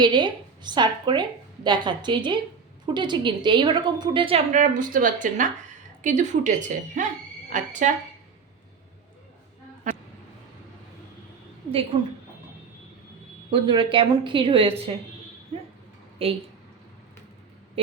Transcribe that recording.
বেড়ে সার্ভ করে দেখাচ্ছি। এই যে ফুটেছে, কিন্তু এইরকম ফুটেছে আপনারা বুঝতে পারছেন না, কিন্তু ফুটেছে। হ্যাঁ, আচ্ছা দেখুন বন্ধুরা কেমন ক্ষীর হয়েছে। হ্যাঁ, এই।